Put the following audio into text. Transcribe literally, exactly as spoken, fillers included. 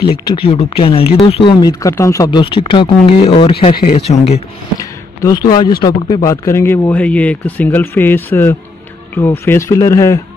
Electric YouTube channel. जी दोस्तों, उम्मीद करता हूँ सब दोस्त ठीक ठाक होंगे और खैर खैर से होंगे। दोस्तों आज इस टॉपिक पे बात करेंगे वो है ये एक सिंगल फेस जो फेस फिलर है।